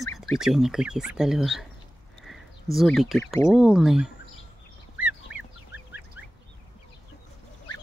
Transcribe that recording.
Смотрите, они какие стали уже. Зобики полные.